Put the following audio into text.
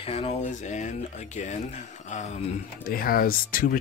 Panel is in again. It has two.